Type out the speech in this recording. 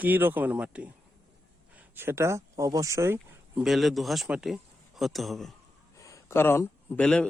কী রকমের মাটি, সেটা অবশ্যই বেলে দোআঁশ মাটি হতে হবে। কারণ বেলে